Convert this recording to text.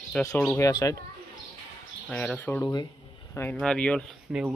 રસોડું છે આ સાઈડ, અહીંયા રસોડું છે, અહીંયા નારિયેળ ને એવું.